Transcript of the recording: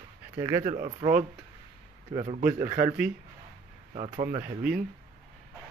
احتياجات الأفراد تبقى في الجزء الخلفي لأطفالنا الحلوين.